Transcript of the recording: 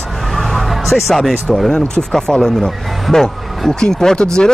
Vocês sabem a história, né? Não preciso ficar falando não. Bom, o que importa dizer